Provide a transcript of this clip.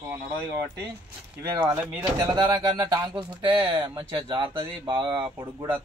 నడవదు కాబట్టి ఇవే కావాలి. మీద తెల్లదారం కన్నా టాంకుస్ ఉంటే మంచిగా జారుతుంది, బాగా పొడుగు కూడా.